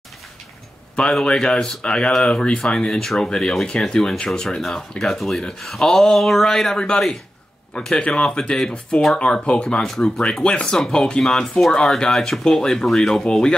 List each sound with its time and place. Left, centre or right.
1.2 s speech: centre